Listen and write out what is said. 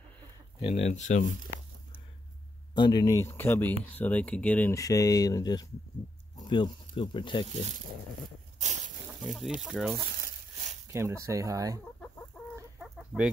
And then some underneath cubby so they could get in the shade and just feel protected. Here's these girls. Came to say hi. Big.